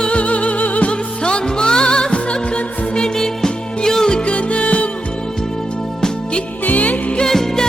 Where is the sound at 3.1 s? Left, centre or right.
Centre; by 4.8 s left.